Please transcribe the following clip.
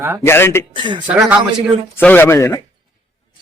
Guarantee? सगळ्या कामाची बोली. सर्व कामाचे ना?